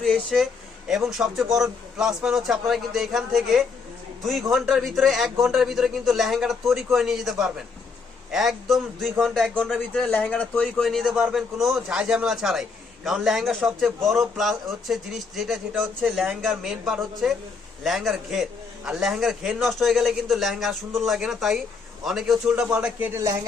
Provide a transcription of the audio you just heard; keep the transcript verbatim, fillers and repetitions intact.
এসে। এবং সবচেয়ে বড় প্লাস পয়েন্ট হচ্ছে আপনারা কিন্তু এখান থেকে দুই ঘন্টার ভিতরে, এক ঘন্টার ভিতরে কিন্তু লেহেঙ্গাটা তৈরি করে নিয়ে যেতে পারবেন। একদম দুই ঘন্টা এক ঘন্টার ভিতরে লেহেঙ্গাটা তৈরি করে নিতে পারবেন কোনো ঝামেলা ছাড়াই। কারণ লেহেঙ্গার সবচেয়ে বড় প্লাস হচ্ছে জিনিস যেটা, যেটা হচ্ছে লেহেঙ্গার মেন পার্ট হচ্ছে লেহেঙ্গার ঘের। আর লেহেঙ্গার ঘের নষ্ট হয়ে গেলে কিন্তু লেহেঙ্গা সুন্দর লাগে না। তাই অনেকে হচ্ছে উল্টা পাল্টা কেটে লেহেঙ্গা।